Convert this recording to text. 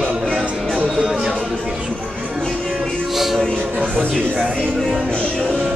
Là nhà đầu tư thiệt. Có nhiều cái.